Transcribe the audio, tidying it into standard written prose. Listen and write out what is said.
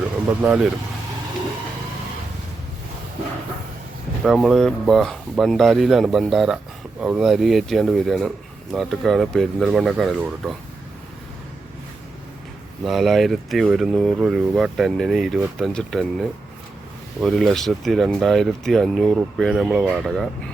84 വരും. ഇപ്പം നമ്മൾ ഭണ്ഡാരിയിലാണ്, ഭണ്ഡാര. അവിടുന്ന് അരി കയറ്റിയാണ്ട് വരികയാണ്. നാട്ടിലേക്കാണ്, പെരിന്തൽമണ്ണക്കാണ് ലോഡ് കേട്ടോ. 4100 രൂപ ടന്നിന്, 25 ടന്ന് 1,02,500 റുപ്യാണ് നമ്മളെ വാടക.